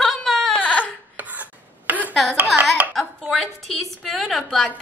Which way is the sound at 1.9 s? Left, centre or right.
Right.